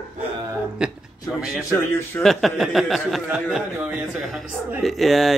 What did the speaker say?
Do you want me to answer your shirt? Do you want me to answer honestly? Yeah.